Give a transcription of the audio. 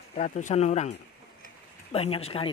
Ratusan orang. Banyak sekali.